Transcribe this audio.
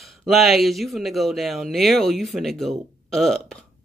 Like, is you finna go down there or you finna go up?